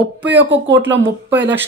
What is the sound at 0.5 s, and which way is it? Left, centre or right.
Speech, right.